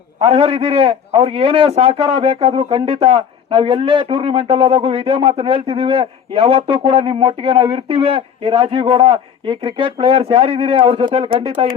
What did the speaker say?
ಅರ್ಹರಿದ್ದೀರಿ. ಅವ್ರಿಗೆ ಏನೇ ಸಹಕಾರ ಬೇಕಾದ್ರೂ ಖಂಡಿತ ನಾವು ಎಲ್ಲೇ ಟೂರ್ನಿಮೆಂಟ್ ಅಲ್ಲಿ ಹೋದಾಗೂ ಇದೇ ಮಾತನ್ನ ಹೇಳ್ತಿದೀವಿ. ಯಾವತ್ತೂ ಕೂಡ ನಿಮ್ಮೊಟ್ಟಿಗೆ ನಾವು ಇರ್ತೀವಿ. ಈ ರಾಜೀವ್ ಗೌಡ, ಈ ಕ್ರಿಕೆಟ್ ಪ್ಲೇಯರ್ಸ್ ಯಾರಿದ್ದೀರಿ, ಅವ್ರ ಜೊತೆಲಿ ಖಂಡಿತ.